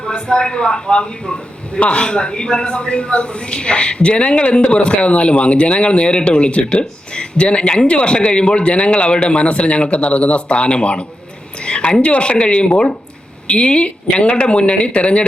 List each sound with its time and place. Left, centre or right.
0.0 s a man's voice: left
11.6 s a sound: left
12.0 s a man's voice: left